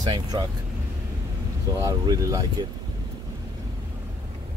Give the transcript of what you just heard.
Same truck. So I really like it.